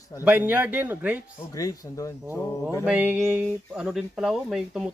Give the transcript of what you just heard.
Vineyard din, grapes. Oh, grapes nandun. So, Oo, ganun. may ano din pala oh, may.